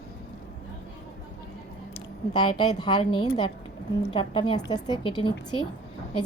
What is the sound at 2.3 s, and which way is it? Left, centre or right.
A woman's voice, centre.